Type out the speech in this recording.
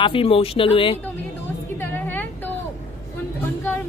काफ़ी इमोशनल हुए। तो मेरे दोस्त की तरह है, तो उनका।